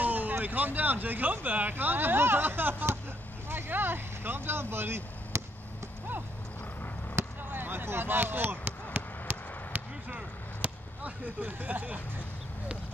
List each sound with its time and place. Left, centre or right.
0.0 s speech: right
7.2 s basketball bounce: right
7.5 s basketball bounce: right